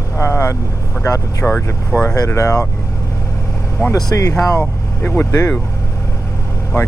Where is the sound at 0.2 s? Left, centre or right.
Left.